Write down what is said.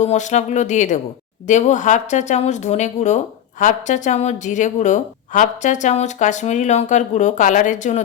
মশলাগুলো দিয়ে দেবো। দেবো হাফ চা চামচ ধনে গুঁড়ো, হাফ চা চামচ জিরে গুঁড়ো, হাফ চা চামচ কাশ্মীরি লঙ্কার গুঁড়ো কালারের জন্য।